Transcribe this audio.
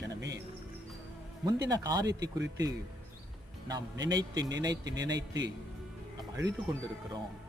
ஜனமே, முந்தின காரியத்தை குறித்து நாம் நினைத்து நினைத்து நினைத்து நாம் அழுது கொண்டிருக்கிறோம்.